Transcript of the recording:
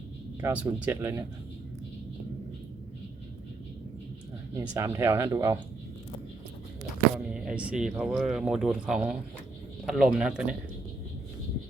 907 เลยเนี่ย มี 3 แถวนะดูเอา แล้วก็มี IC power module ของพัดลมนะครับตัวนี้